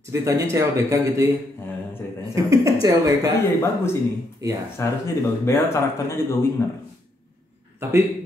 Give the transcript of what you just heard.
Ceritanya CLBK gitu ya. Nah, ceritanya CLBK. CLBK. Tapi jadi bagus ini. Iya. Seharusnya jadi bagus. Bale karakternya juga winger. Tapi